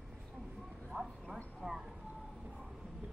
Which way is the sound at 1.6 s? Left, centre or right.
Centre.